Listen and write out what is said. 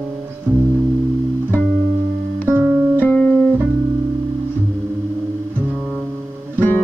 (no speech)